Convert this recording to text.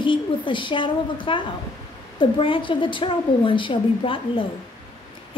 Heat with the shadow of a cloud. The branch of the terrible one shall be brought low.